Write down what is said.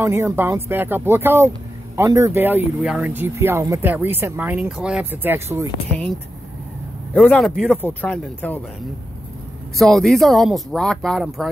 Here and bounce back up. Look how undervalued we are in GPL. And with that recent mining collapse, it's actually tanked. It was on a beautiful trend until then. So these are almost rock bottom price.